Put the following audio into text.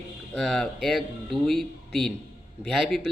1 2 3 VIP।